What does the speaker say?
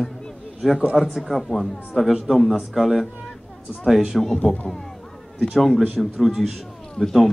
Że jako arcykapłan stawiasz dom na skale, co staje się opoką. Ty ciągle się trudzisz, by dom